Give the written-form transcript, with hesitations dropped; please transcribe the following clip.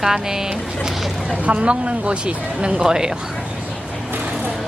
안에 밥 먹는 곳이 있는 거예요.